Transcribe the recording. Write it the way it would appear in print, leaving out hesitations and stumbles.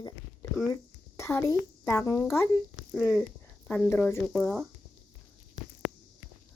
울타리 난간을 만들어주고요.